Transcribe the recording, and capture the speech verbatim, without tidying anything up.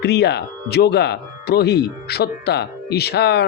ক্রিয়া যোগা প্রহি সত্তা ঈশা।